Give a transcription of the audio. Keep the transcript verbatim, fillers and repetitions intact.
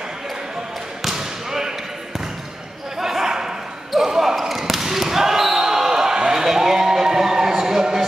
And again, the block is good.